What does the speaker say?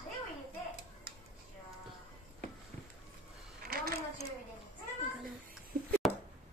タレを入れて、弱めの中火で煮詰めます。